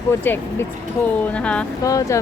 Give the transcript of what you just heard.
โปรเจกต์ Bistro นะคะ ก็จะ